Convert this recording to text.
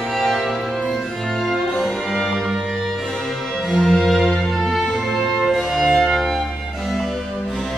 (no speech)